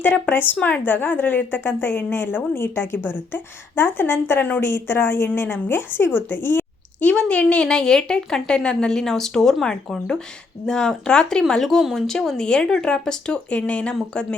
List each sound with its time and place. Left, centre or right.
0.0 s a woman's voice: left
6.1 s a sound: left
7.1 s speech: centre